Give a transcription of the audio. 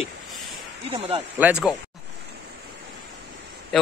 Idemo dalje. Let's go.